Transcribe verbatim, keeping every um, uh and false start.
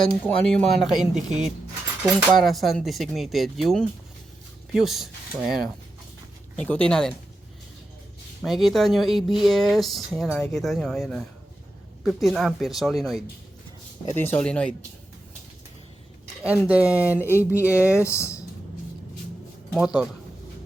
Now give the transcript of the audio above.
Kung ano yung mga naka-indicate kung para saan designated yung fuse. So, ayan o. Ikutin natin. Makikita nyo A B S. Ayan, nakikita nyo. Ayan o. fifteen ampere solenoid. Ito yung solenoid. And then A B S motor.